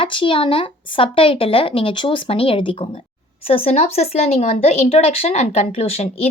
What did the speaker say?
கேட்சியான சப்டைட்டிலை நீங்கள் சூஸ் பண்ணி எழுதிக்கோங்க. ஸோ சினாப்சிஸில் நீங்கள் வந்து introduction and conclusion.